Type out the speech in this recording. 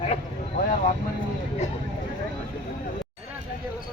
यार, वाघमारे.